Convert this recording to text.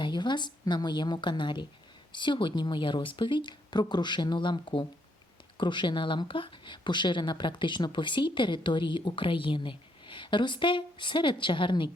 Вітаю вас на моєму каналі. Сьогодні моя розповідь про крушину ламку. Крушина ламка поширена практично по всій території України. Росте серед чагарників.